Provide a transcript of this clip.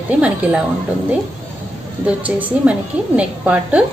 అయితే మనకి ఇలా ఉంటుంది. ఇది వచ్చేసి మనకి నెక్ పార్ట్.